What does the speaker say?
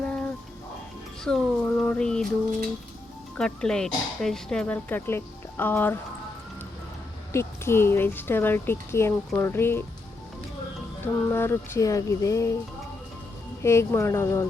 So ನೋಡ್ರಿ, ಇದು cutlet, vegetable cutlet or tikki, vegetable tikki ಅಂದ್ಕೊಳ್ರಿ. ತುಂಬ ರುಚಿಯಾಗಿದೆ. ಹೇಗೆ ಮಾಡೋದು?